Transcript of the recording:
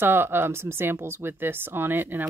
Saw some samples with this on it, and I